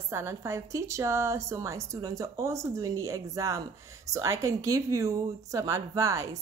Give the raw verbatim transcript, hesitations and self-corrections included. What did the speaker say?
Standard five teacher, so my students are also doing the exam. So I can give you some advice.